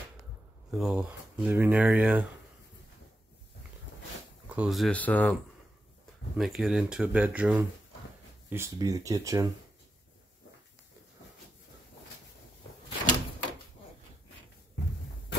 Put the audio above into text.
Little living area. Close this up. Make it into a bedroom. Used to be the kitchen.